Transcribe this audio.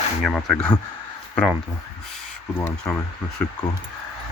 Nie ma tego prądu. Już podłączamy na szybko.